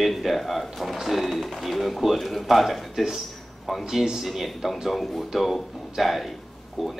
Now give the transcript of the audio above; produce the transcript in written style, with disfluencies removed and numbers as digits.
院的同志理论、酷儿理论发展的这黄金10年当中，我都不在国内。